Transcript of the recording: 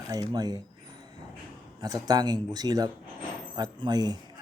Ay may natatanging busilak at may.